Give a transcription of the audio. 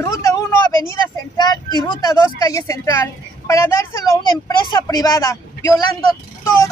Ruta 1, Avenida Central y Ruta 2, Calle Central, para dárselo a una empresa privada, violando toda